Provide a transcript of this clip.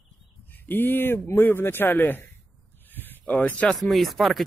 И мы вначале... Сейчас мы из парка.